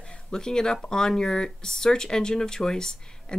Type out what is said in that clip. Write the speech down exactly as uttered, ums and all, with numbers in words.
Looking it up on your search engine of choice, and